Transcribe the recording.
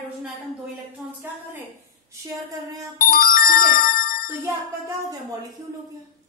Hydrogen atom दो electrons क्या कर रहे हैं, शेयर कर रहे हैं आपके, ठीक है। तो ये आपका क्या हो गया, मॉलिक्यूल हो गया।